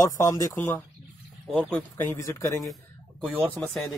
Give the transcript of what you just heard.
और फार्म देखूंगा और कोई कहीं विजिट करेंगे, कोई और समस्याएं।